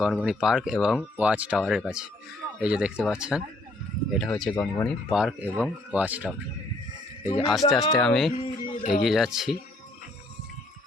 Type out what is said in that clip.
Gangani park এবং watch টাওয়ারের কাছে। এই যে দেখতে পাচ্ছেন, এটা হচ্ছে গনগনি পার্ক এবং ওয়াচ টাওয়ার। এই যে আস্তে আস্তে আমি এগিয়ে যাচ্ছি।